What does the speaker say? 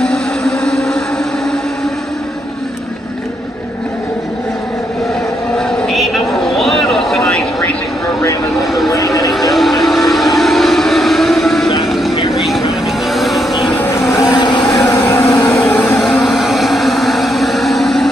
Heat number 1 on tonight's racing program is underway. Heading down. Travis Perry driving.